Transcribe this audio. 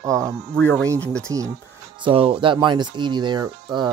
rearranging the team. So that minus 80 there.